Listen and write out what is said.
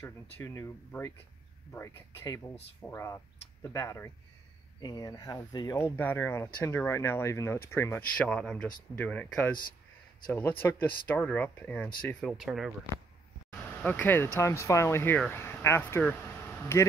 And two new brake cables for the battery, and have the old battery on a tender right now, even though it's pretty much shot. I'm just doing it cause. So let's hook this starter up and see if it'll turn over. Okay, the time's finally here. After getting